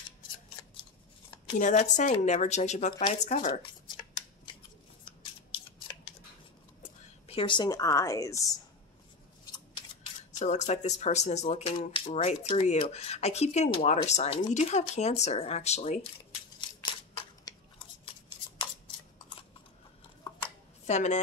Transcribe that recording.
You know that saying, never judge a book by its cover. Piercing eyes. So it looks like this person is looking right through you. I keep getting water sign, and you do have Cancer, actually. Feminine.